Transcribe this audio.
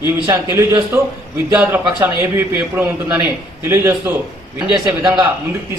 ఈ విషయాన్ని తెలియజేస్తూ విద్యార్థుల పక్షాన ఏబీవీపీ ఎప్పుడూ ఉంటుందని తెలియజేస్తూ చేసే విధంగా ముందుకు.